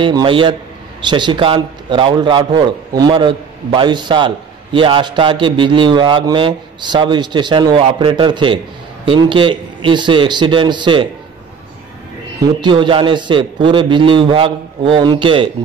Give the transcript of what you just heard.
मैयत शशिकांत राहुल राठौड़ उम्र 22 साल, ये आष्टा के बिजली विभाग में सब स्टेशन वो ऑपरेटर थे। इनके इस एक्सीडेंट से मृत्यु हो जाने से पूरे बिजली विभाग वो उनके।